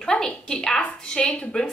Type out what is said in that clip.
20. He asked Shane to bring